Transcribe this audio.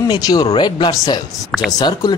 Immature red blood cells, যা circulatory.